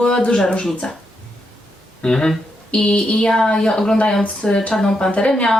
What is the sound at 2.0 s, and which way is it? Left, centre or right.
Speech, centre.